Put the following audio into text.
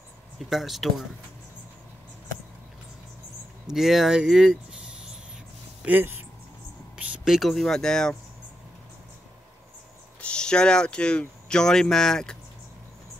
About storm. Yeah, it's speaking right now. Shout out to Johnny Mack.